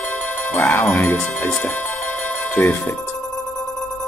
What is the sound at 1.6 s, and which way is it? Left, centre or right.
Music, left.